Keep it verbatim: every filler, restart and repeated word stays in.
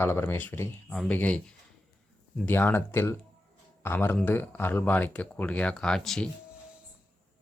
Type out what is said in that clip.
பரமேஸ்வரி அம்பிகை தியானத்தில் அமர்ந்து அருள்பாலிக்கக்கூடிய காட்சி.